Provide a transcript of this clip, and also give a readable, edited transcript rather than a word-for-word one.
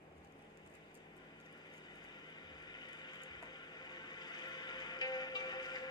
(no speech)